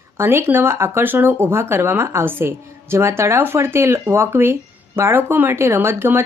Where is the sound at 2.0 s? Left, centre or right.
Right.